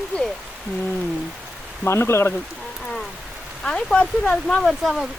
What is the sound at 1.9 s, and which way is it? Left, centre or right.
Speech, left.